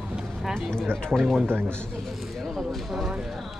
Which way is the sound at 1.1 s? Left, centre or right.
Centre.